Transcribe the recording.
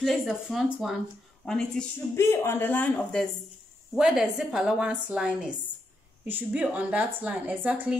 Place the front one on it. It should be on the line of the where the zip allowance line is. It should be on that line exactly.